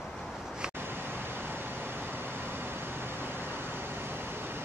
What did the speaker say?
(no speech)